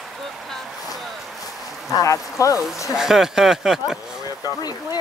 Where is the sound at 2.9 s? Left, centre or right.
Centre.